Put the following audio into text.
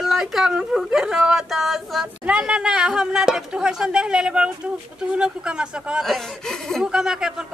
लड़का में भूखे रहता सन। ना ना ना, हम ना देब। तू हइसन देख लेले बड़ू, तू न कमा सकत, तू कमा के अपन।